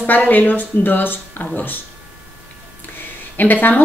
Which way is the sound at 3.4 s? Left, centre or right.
Left.